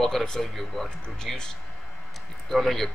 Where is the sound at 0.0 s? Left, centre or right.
Centre.